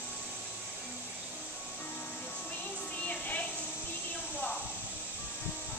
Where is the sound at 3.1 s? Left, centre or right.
Left.